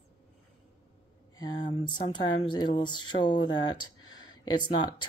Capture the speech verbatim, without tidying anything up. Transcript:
Um, sometimes it'll show that it's not